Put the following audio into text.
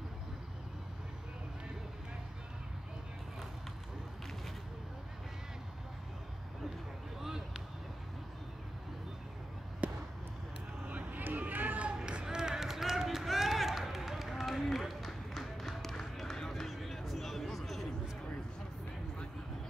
Hitting is crazy.